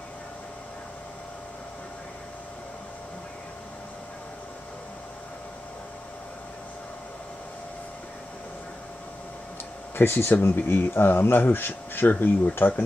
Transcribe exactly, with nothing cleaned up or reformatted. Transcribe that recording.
K C seven B E. Uh, I'm not who sh sure who you were talking.